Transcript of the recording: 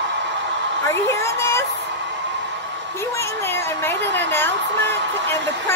Are you hearing this? He went in there and made an announcement, and the crowd.